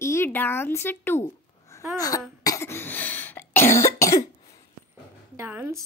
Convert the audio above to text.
E dance 2। हाँ, dance.